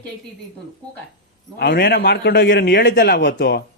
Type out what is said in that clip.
ಕೇಳ್ತಿದ್ದು ಕೂಕ. ಅವನೇನೋ ಮಾಡ್ಕೊಂಡೋಗಿರೋ ಹೇಳಿದ್ದಲ್ಲ ಅವತ್ತು.